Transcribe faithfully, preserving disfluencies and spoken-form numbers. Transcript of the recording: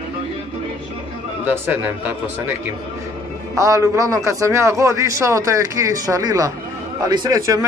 Da sednem tako sa nekim. Ali uglavnom kad sam ja god išao, to je kiša lila. Ali srećom.